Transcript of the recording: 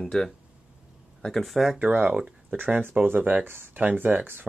And I can factor out the transpose of x times x.